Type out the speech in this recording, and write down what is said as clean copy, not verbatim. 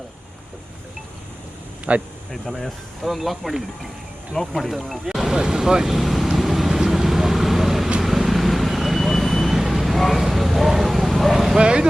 ಆಯ್ತು. ಆಯ್ತಲ್ಲ, ಎಸ್. ಅದೊಂದು ಲಾಕ್ ಮಾಡಿಬಿಡಿ. ಲಾಕ್ ಮಾಡಿ. ಐದು.